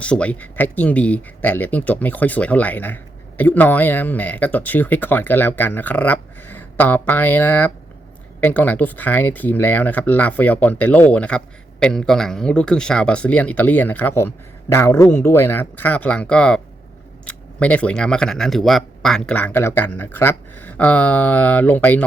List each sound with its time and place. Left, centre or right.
0.0 s speech: centre